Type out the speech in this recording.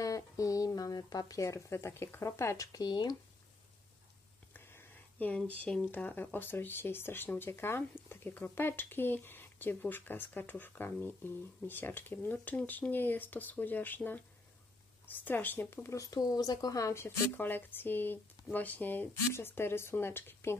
I mamy papier w takie kropeczki. Nie wiem, dzisiaj mi ta ostrość dzisiaj strasznie ucieka. Takie kropeczki, dziewuszka z kaczuszkami i misiaczkiem. No czy nie jest to słodziaszne? Strasznie, po prostu zakochałam się w tej kolekcji właśnie przez te rysuneczki. Piękne.